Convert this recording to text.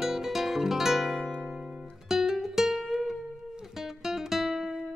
(no speech)